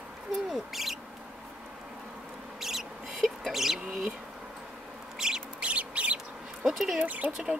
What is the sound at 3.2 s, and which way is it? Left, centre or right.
Rodents, centre.